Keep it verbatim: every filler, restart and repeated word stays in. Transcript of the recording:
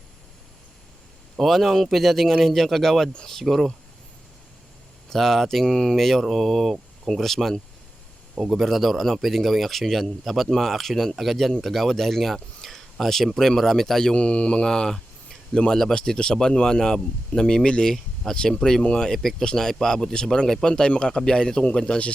O ano ang pwede nating ano dyan, kagawad, siguro sa ating mayor o congressman o gobernador, ano ang pwedeng gawing aksyon dyan? Dapat ma-aksyonan agad yan, kagawad, dahil nga uh, siyempre marami tayong mga lumalabas dito sa Banwa na namimili at siyempre yung mga epektos na ipaabot dito sa barangay, paano tayo makakabiyahe nito kung ganito ang